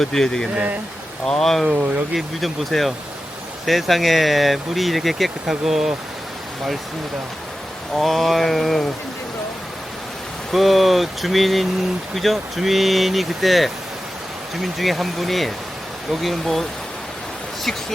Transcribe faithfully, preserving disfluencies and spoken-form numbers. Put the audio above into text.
드려야 되겠네요. 네. 아유, 여기 물 좀 보세요. 세상에 물이 이렇게 깨끗하고 맑습니다. 아유, 그 주민, 그죠? 주민이 그때 주민 중에 한 분이 여기는 뭐 식수.